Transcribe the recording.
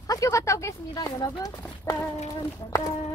학교 갔다 오겠습니다, 여러분. 딴, 딴, 딴.